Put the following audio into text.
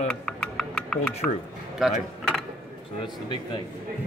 To hold true. Gotcha. Right? So that's the big thing.